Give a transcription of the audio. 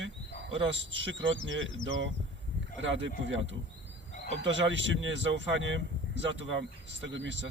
Oraz trzykrotnie do Rady Powiatu. Obdarzaliście mnie zaufaniem, za to Wam z tego miejsca.